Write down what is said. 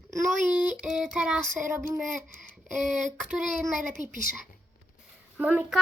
No i teraz robimy, który najlepiej pisze. Mamy.